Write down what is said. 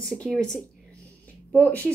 Security. But she's